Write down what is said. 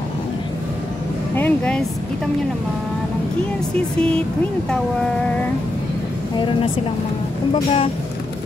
Ayun guys, kita niyo naman ang KLCC Twin Tower. Mayroon na silang mga, kumbaga,